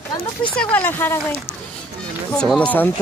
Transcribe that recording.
¿Cuándo fuiste a Guadalajara, güey? En Semana Santa.